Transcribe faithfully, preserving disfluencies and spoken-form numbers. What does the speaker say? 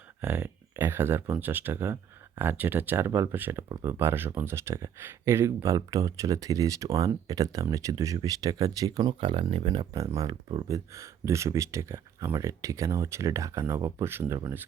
এক হাজার পঞ্চাশ টাকা। আর যেটা চার বাল্বের সেটা পড়বে বারোশো পঞ্চাশ টাকা। এর বাল্বটা হচ্ছিল three is to one, এটার দাম নিচ্ছে দুশো বিশ টাকা। যে কোনো কালার নেবেন, আপনার মাল পড়বে দুশো বিশ টাকা। আমাদের ঠিকানা হচ্ছিল ঢাকা নবাবপুর সুন্দরবন।